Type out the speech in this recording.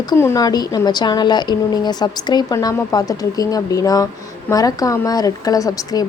அதுக்கு முன்னாடி நம்ம சேனலை இன்னும் நீங்கள் சப்ஸ்கிரைப் பண்ணாமல் பார்த்துட்ருக்கீங்க அப்படின்னா மறக்காமல் red colour subscribe.